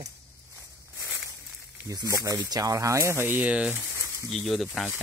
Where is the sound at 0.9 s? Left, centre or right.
Right.